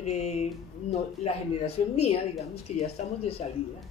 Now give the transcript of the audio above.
No, la generación mía, digamos que ya estamos de salida.